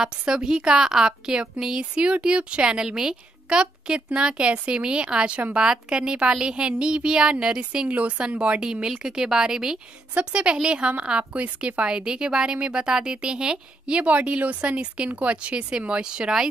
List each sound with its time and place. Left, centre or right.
0.0 s a woman's voice: centre